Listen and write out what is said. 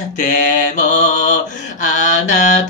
てもあな